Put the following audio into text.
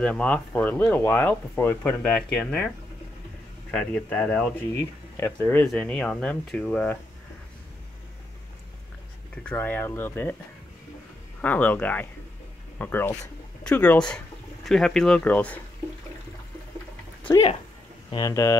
Them off for a little while before we put them back in there. Try to get that algae, if there is any, on them to dry out a little bit. Huh, little guy. Or girls. Two girls. Two happy little girls. So yeah. And